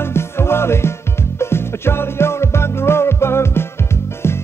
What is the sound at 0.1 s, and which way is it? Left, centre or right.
Music, left.